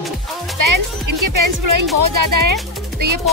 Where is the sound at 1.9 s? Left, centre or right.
Right.